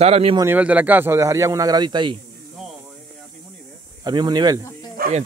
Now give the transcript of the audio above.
¿Estar al mismo nivel de la casa o dejarían una gradita ahí? No, al mismo nivel. Al mismo nivel. Sí.